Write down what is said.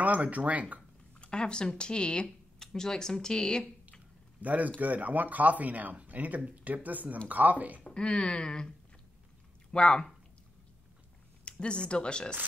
I don't have a drink. I have some tea. Would you like some tea? That is good. I want coffee now. I need to dip this in some coffee. Wow. This is delicious.